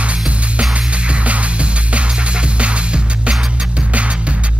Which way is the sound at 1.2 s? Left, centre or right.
Right.